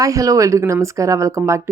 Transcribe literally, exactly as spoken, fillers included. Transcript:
Hi, hello, ಎಲ್ರಿಗೂ ನಮಸ್ಕಾರ. Welcome back to.